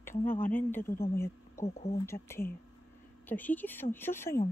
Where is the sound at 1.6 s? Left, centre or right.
Centre.